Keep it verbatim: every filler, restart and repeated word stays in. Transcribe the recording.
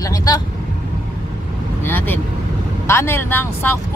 Lang ito. Tingnan natin. Tunnel ng South.